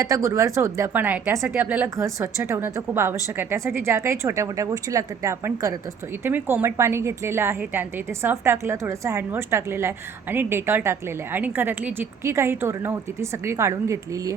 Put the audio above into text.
आता गुरुवारचं उद्यापन आहे, त्यासाठी आपल्याला घर स्वच्छ ठेवणं तर खूप आवश्यक आहे. त्यासाठी ज्या काही छोट्या मोठ्या गोष्टी लागतात त्या आपण करत असतो. इथे मी कोमट पाणी घेतलेलं आहे, त्यानंतर इथे सर्फ टाकलं, थोडंसं हँडवॉश टाकलेलं आहे आणि डेटॉल टाकलेलं आहे आणि घरातली जितकी काही तोरणं होती ती सगळी काढून घेतलेली आहे.